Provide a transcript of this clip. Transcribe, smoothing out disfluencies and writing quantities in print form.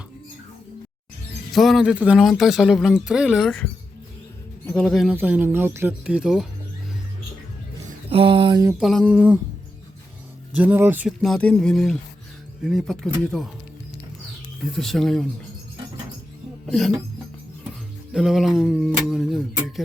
So nandito na naman tayo sa loob ng trailer. Nakalagay na tayo ng outlet dito. Yung palang general sheet natin, linipat ko dito. Dito siya ngayon. Ayan. Dalawa lang ang ano niya, breaker.